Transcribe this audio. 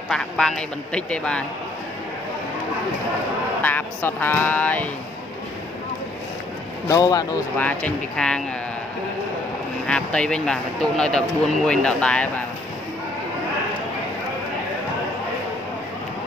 ប៉ះបាំងអីបន្តិចទេបាទតាបសុតហើយដូរបាទដូរសេវាចេញពីខាងមហាផ្ទៃវិញបាទបន្ទុកនៅតែ4-1ដដែលបាទ។